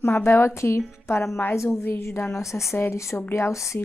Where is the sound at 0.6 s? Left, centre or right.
Left.